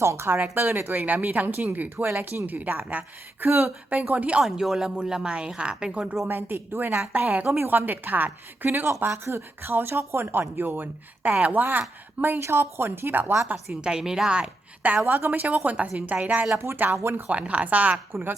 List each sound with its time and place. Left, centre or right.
0.0 s speech: right
0.3 s speech: right
4.4 s a woman's voice: centre
6.2 s speech: right
12.4 s speech: right
13.8 s a woman's voice: centre
15.0 s speech: right
15.3 s speech: right
16.6 s speech: right
17.2 s speech: right